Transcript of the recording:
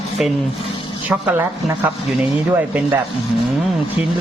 เป็นช็อกโกแลตนะครับ อยู่ในนี้ด้วยเป็นแบบชิ้น